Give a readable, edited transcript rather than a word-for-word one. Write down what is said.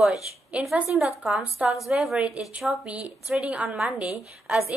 Watch. Investing.com stocks favorite is choppy trading on Monday as